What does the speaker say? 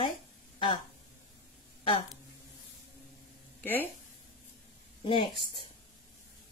A. A. Okay? Next.